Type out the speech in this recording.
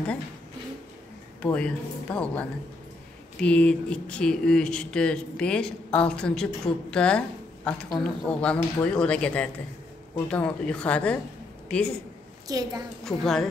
Boyu, bax oğlanın. 1, 2, 3, 4, 5, 6-cı kubda artıq onun oğlanın boyu ora qədərdir. Oradan yuxarı biz kubları.